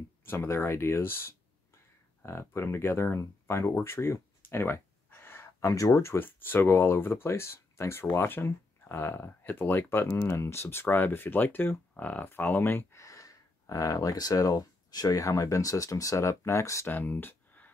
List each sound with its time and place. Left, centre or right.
0.2 s speech: left
3.8 s a sound: left
6.1 s speech: left
13.0 s speech: left
16.9 s speech: left